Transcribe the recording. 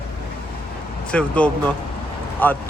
Це вдобно. А